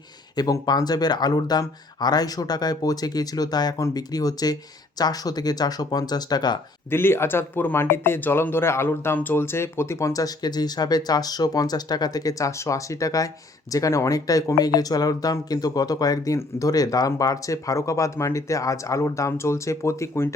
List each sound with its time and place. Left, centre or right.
0.3 s speech: left
6.9 s speech: left